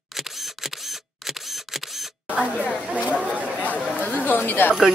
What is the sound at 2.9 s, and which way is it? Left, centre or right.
Chatter, right.